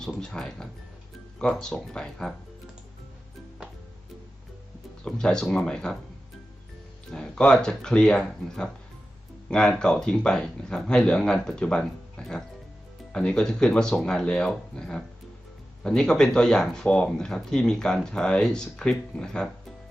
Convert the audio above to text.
สมชายครับ ก็ส่งไปครับ สมชายส่งมาใหม่ครับ ก็จะเคลียร์นะครับ งานเก่าทิ้งไปนะครับ ให้เหลืองานปัจจุบันนะครับ อันนี้ก็จะขึ้นว่าส่งงานแล้วนะครับ อันนี้ก็เป็นตัวอย่างฟอร์มนะครับที่มีการใช้สคริปต์นะครับ